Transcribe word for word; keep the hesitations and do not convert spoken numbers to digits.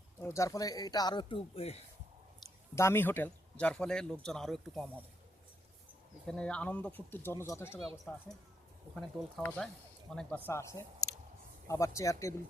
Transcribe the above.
তো যার ফলে এটা আরও একটু এ, দামি হোটেল, যার ফলে লোকজন আরও একটু কম হবে। এখানে আনন্দ ফুর্তির জন্য যথেষ্ট ব্যবস্থা আছে। ওখানে দোল খাওয়া যায়, অনেক বাচ্চা আছে, আবার চেয়ার টেবিল।